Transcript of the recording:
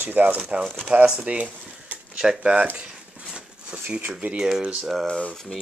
2,000 pound capacity. Check back for future videos of me